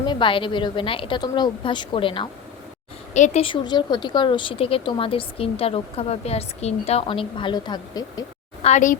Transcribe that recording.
বাইরে বেরোবে না, এটা তোমরা অভ্যাস করে নাও। এতে সূর্যের ক্ষতিকর রশ্মি থেকে তোমাদের স্কিনটা রক্ষা পাবে আর স্কিনটা অনেক ভালো থাকবে। আর এই